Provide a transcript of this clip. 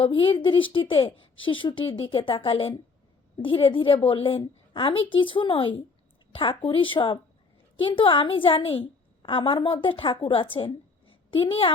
গভীর দৃষ্টিতে শিশুটির দিকে তাকালেন। ধীরে ধীরে বললেন, আমি কিছু নই, ঠাকুরই সব। কিন্তু আমি জানি আমার মধ্যে ঠাকুর আছেন। তিনি।